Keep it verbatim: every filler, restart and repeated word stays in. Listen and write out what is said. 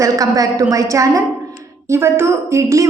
Welcome back to my channel. ಇವತ್ತು ಇಡ್ಲಿ.